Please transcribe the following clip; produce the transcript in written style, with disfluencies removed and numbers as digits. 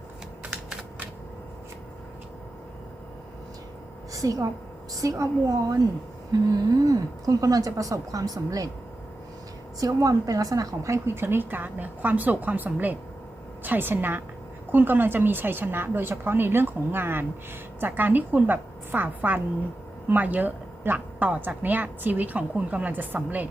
Six of Wands คุณกำลังจะประสบความสำเร็จ Six of Wands เป็นลักษณะของไพ่ Victory Card เนี่ยความสุขความสำเร็จ ชัยชนะ คุณกำลังจะมีชัยชนะ โดยเฉพาะในเรื่องของงาน จากการที่คุณแบบฝ่าฟันมาเยอะหลักต่อจากเนี้ยชีวิตของคุณกำลังจะสำเร็จ